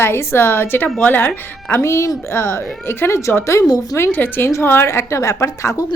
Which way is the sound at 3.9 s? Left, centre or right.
Left.